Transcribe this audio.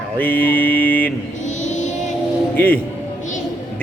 Ain, E.